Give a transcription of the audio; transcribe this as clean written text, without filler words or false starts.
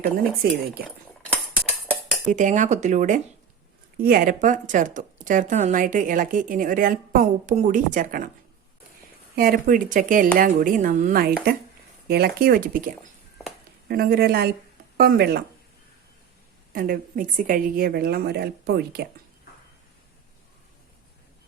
ഒന്ന് മിക്സ് ചെയ്ത് വയ്ക്കാം. ഈ തേങ്ങാക്കൊത്തിലൂടെ ഈ അരപ്പ് ചേർത്ത് നന്നായിട്ട് ഇളക്കി. ഇനി ഒരല്പം ഉപ്പും കൂടി ചേർക്കണം. ഈ അരപ്പ് ഇടിച്ചൊക്കെ എല്ലാം കൂടി നന്നായിട്ട് ഇളക്കി യോജിപ്പിക്കാം. വേണമെങ്കിൽ ഒരല്പം വെള്ളം, അതിന്റെ മിക്സി കഴുകിയ വെള്ളം ഒരല്പം ഒഴിക്കാം.